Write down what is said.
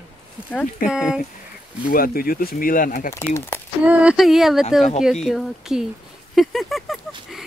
Oke. 27 itu 9, angka Q. Iya betul, Q Angka hoki. Q hoki.